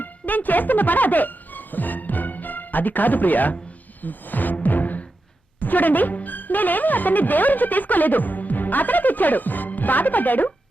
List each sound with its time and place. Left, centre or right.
0.0 s speech: left
4.5 s music: left
5.5 s speech: left